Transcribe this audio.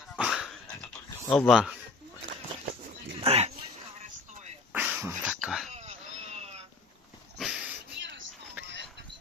Оба. Така.